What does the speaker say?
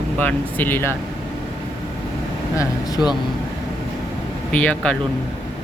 พยาบาลศิริราช ช่วง ปิยการุณ